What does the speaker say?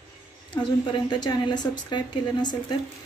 अजूनपर्यंत चॅनलला सबस्क्राईब केलं नसेल तर.